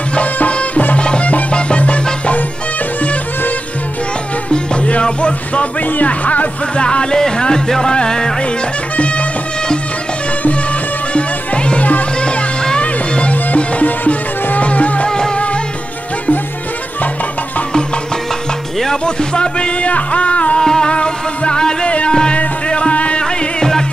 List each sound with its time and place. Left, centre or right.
0.1 s music: left
3.0 s music: left
6.8 s speech: left
7.2 s music: centre
8.9 s music: left
11.1 s music: left
15.0 s music: centre
15.3 s music: left
19.0 s music: left
20.5 s music: centre
23.6 s music: centre